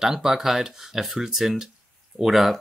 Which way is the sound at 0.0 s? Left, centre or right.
Centre.